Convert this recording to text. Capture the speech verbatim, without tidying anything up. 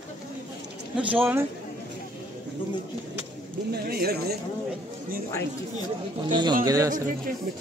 Ini soalnya. Ini yang kita.